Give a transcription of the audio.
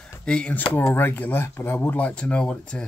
Eating squirrel regular, but I would like to know what it tastes.